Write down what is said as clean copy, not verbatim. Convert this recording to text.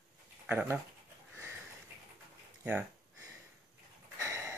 I don't know. Yeah.